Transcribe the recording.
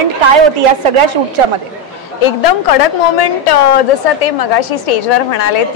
काय होती या सगळ्या शूटच्या मध्ये? एकदम कडक मोमेंट, जसं ते मगाशी स्टेजवर म्हणाले.